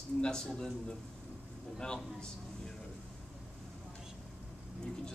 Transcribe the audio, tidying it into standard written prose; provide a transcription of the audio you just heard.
Nestled in the mountains, you know. You could just.